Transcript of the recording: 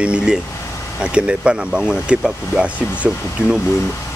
Emilien, akenda epa na bango, nakepa archibishop Kutino boye.